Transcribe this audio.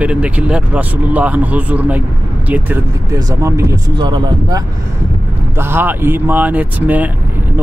Beraberindekiler Resulullah'ın huzuruna getirildikleri zaman biliyorsunuz aralarında daha iman etme